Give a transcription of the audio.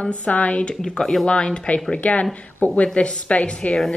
Side, you've got your lined paper again, but with this space here and